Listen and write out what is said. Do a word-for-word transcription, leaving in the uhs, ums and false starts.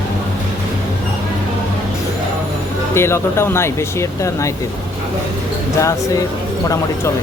তেল অতটাও নাই, বেশি একটা নাই তেল, যা আছে মোটামুটি চলে।